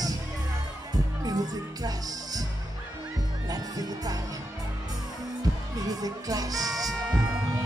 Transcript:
Music class, not physical. Music class.